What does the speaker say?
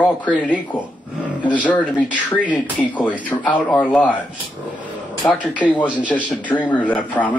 All created equal and deserve to be treated equally throughout our lives. Dr. King wasn't just a dreamer of that promise.